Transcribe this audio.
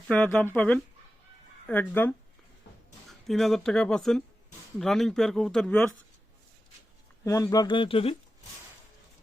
আপনারা দাম পাবেন একদম 3000 টাকা পাচ্ছেন রানিং পেয়ার কবুতর viewers, Oman blood teddy.